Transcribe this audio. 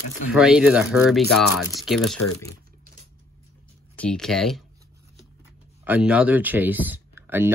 Pray to the Herbie gods. Give us Herbie. DK. Another chase.